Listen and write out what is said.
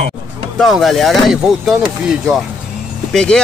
Então, galera, aí voltando o vídeo, ó. Peguei.